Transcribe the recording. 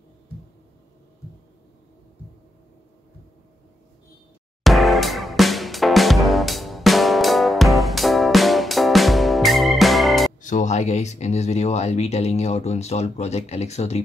So hi guys, in this video I'll be telling you how to install Project Elixir